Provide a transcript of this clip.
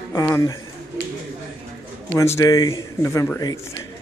On Wednesday, November 8th.